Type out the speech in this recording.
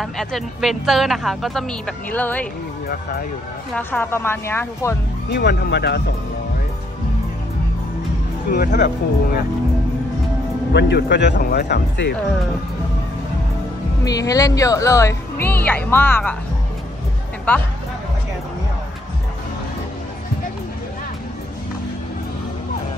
Adventure นะคะ ก็จะมีแบบนี้เลย นี่มีราคาอยู่นะ ราคาประมาณเนี้ยทุกคน นี่วันธรรมดา200คือถ้าแบบ full ไง วันหยุดก็จะ230 เออ มีให้เล่นเยอะเลย นี่ใหญ่มากอะ่ะ เห็นปะ สแกนตรงนี้เอา